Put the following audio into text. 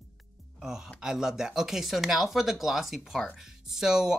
Oh, I love that. Okay, so now for the glossy part. So